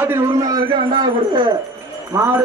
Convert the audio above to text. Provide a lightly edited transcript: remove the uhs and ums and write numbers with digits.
மாட்டின் உரிமையாளருக்கு அண்டா கொடு. மாடு.